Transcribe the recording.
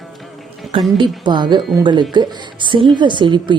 கண்டிப்பாக உங்களுக்கு செல்வ செழிப்பு.